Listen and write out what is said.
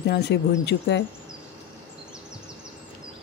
तरह से भुन चुका है।